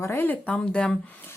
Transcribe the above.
Акварелі, там, де